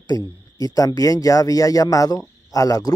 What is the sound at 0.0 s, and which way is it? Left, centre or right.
Speech, left.